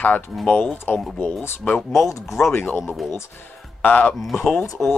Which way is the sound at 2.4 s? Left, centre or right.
Left.